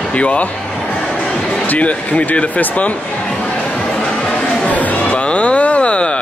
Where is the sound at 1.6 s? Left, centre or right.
Left.